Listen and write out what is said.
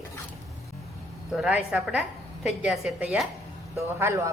તો રાઈસ આપણા થઈ ગયા છે તૈયાર. તો હાલો.